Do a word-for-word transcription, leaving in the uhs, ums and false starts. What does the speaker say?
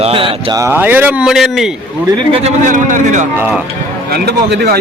ചായ ഒരു അമ്മണി തന്നെ. ആ. രണ്ട് പോക്കറ്റ്.